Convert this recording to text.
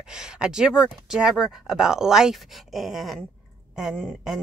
I jibber jabber about life and